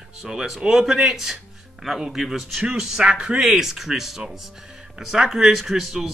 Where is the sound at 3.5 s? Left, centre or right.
Centre.